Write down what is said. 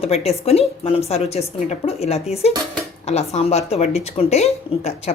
పెట్టేసుకొని మనం సర్వ్ చేసుకునేటప్పుడు ఇలా తీసి అలా సాంబార్తో వడ్డించుకుంటే ఇంకా.